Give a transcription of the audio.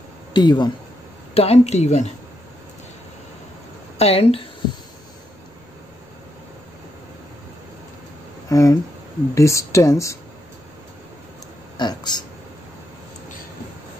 T1, time T1 and distance x.